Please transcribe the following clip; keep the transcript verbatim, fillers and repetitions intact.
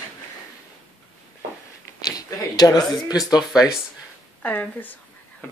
There you go. Janice's pissed off face. I am pissed off.